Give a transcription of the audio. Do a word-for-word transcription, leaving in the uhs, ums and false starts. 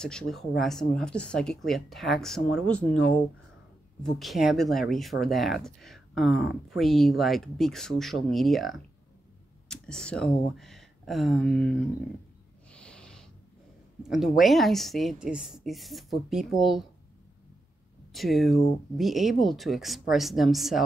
Sexually harass someone, you have to psychically attack someone. There was no vocabulary for that, uh, pre like big social media. So um, the way I see it is, is for people to be able to express themselves.